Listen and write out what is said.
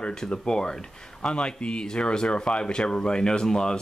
To the board. Unlike the 005, which everybody knows and loves.